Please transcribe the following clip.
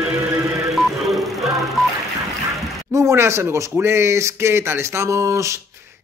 Muy buenas, amigos culés, ¿qué tal estamos?